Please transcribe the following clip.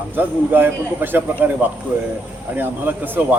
आमचाच मुलगा आहे, पण तो कशा प्रकारे वागतोय आणि आम्हाला कसं.